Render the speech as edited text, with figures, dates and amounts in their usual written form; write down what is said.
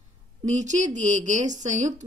नीचे दिए गए संयुक्त।